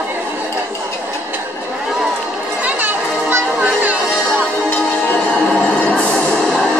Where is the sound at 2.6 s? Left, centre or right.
Right.